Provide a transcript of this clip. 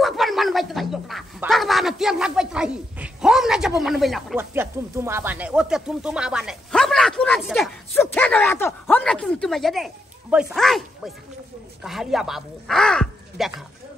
अपन मनबैत रही ओकरा तरबा में तेल लगबैत रही, हम नहीं जब मनबै ला। ओते तुम तुम आबा नहीं, ओते तुम तुम आबा नहीं। हमरा कोनो चीज के सुखे न होया तो हम ना तुम तुम रे। बैस बैस कहलिया बाबू। हां देखा।